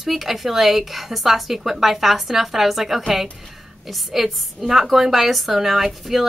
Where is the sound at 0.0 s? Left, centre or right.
Centre.